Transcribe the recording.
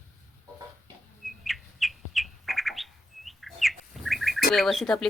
व्यवस्थित आपली.